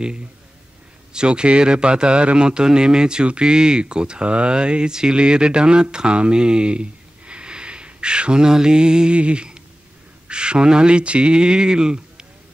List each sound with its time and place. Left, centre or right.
1.1 s a man's voice: centre